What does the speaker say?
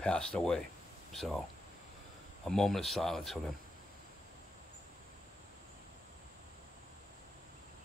Passed away. So, a moment of silence for them.